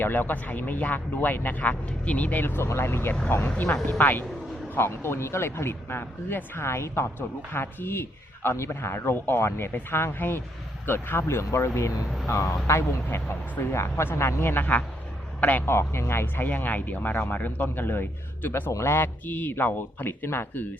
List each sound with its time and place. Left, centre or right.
0.0 s speech: left
2.6 s speech: left
13.1 s speech: left
14.6 s a man's voice: left
15.6 s speech: left